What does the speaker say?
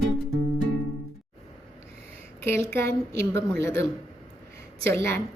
കേൾക്കാൻ ഇമ്പമുള്ളതും ചൊല്ലാൻ